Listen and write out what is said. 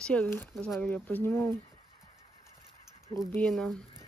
Сірий, зараз я познімав. Рубіна.